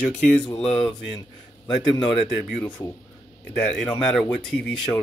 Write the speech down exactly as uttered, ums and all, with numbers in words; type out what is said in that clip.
Your kids will love and let them know that they're beautiful. That it don't matter what T V show.